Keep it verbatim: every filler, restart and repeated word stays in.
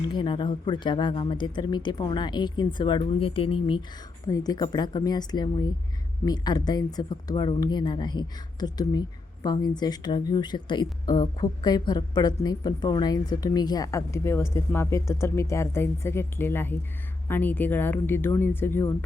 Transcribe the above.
घेणार आहोत पुढच्या भागामध्ये. तर मी ते पावणा एक इंच वाढवून घेते नेहमी, पण इथे कपडा कमी असल्यामुळे मी अर्धा इंच फक्त वाढवून घेणार आहे. तर तुम्ही पाव इंच एक्स्ट्रा घेऊ शकता, खूप काही फरक पडत नाही, पण पावणा इंच तुम्ही घ्या, अगदी व्यवस्थित माप येतं. तर मी ते अर्धा इंच घेतलेलं आहे आणि इथे गळा रुंदी दोन इंच घेऊन.